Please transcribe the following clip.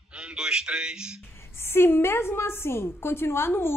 1, 2, 3. Se mesmo assim continuar no